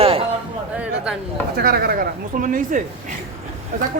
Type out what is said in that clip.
আচ্ছা, কারা কারা কারা মুসলমান নিয়েছে? আচ্ছা।